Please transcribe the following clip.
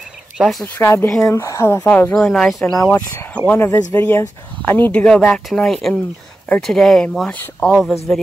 So I subscribed to him. I thought it was really nice, and I watched one of his videos. I need to go back tonight or today and watch all of his videos.